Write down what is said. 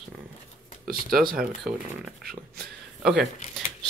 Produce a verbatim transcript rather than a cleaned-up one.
So this does have a code on it, actually. Okay.